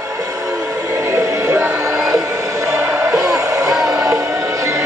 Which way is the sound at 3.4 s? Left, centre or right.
Right.